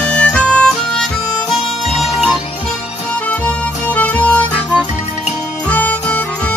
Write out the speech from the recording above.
(no speech)